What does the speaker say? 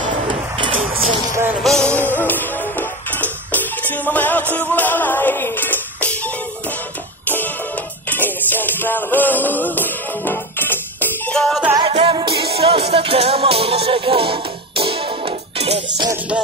Innocent animal いつも目をつぶらない。 Innocent animal 心抱いてもキスをしたってもの世界。 Innocent.